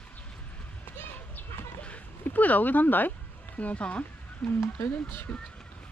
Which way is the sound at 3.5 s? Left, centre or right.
Left.